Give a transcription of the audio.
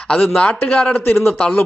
അത് നാട്ടുകാരുടെ ഇരുന്ന് തള്ളും.